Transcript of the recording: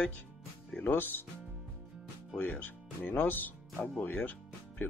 Plus, bu yer minus va bu yer.